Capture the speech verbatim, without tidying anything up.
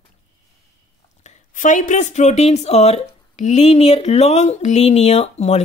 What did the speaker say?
Fibrous proteins are linear, long linear molecules.